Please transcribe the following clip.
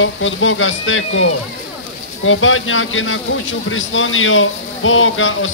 Kod Boga steko. Ko badnjak je na kuću prislonio, Boga.